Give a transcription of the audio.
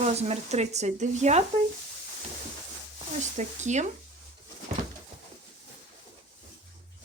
Розмір 39. Ось такі.